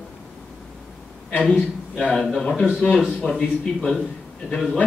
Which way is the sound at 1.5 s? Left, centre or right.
Centre.